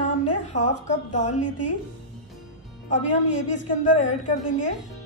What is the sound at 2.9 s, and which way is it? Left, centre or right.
A woman's voice, left.